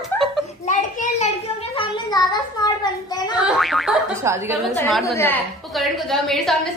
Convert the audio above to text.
लड़के लड़कियों के सामने ज्यादा स्मार्ट बनते हैं ना। तो शादी करने में स्मार्ट बन जाते हैं। वो करण को मेरे सामने।